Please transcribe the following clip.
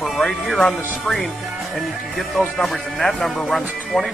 Right here on the screen, and you can get those numbers, and that number runs 24.